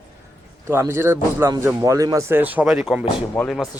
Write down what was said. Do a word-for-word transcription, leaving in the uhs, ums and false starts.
তো আমি যেটা বুঝলাম যে মলি মাছের সবারই কম বেশি মলি মাছের।